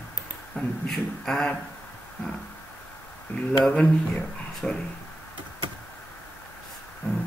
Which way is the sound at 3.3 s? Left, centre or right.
Left.